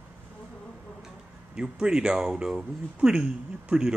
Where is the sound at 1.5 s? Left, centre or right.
Centre.